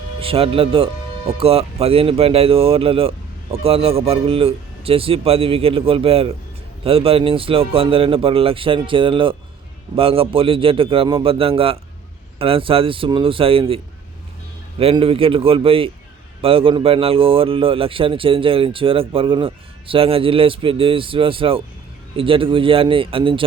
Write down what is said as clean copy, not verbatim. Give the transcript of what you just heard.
షాట్లతో 15.5 ఓవర్లలో 101 పరుగులు చేసి 10 వికెట్లు కోల్పోయారు. తదుపరి ఇన్నింగ్స్లో 102 పరుగుల లక్ష్యాన్ని ఛేదనలో భాగంగా పోలీస్ జట్టు క్రమబద్ధంగా రన్స్ సాధిస్తూ ముందుకు సాగింది. 2 వికెట్లు కోల్పోయి 11.4 ఓవర్లలో లక్ష్యాన్ని ఛేదించగలిగింది. చివరకు పరుగును స్వయంగా జిల్లా ఎస్పీ డివి శ్రీనివాసరావు ఈ జట్టుకు విజయాన్ని అందించారు.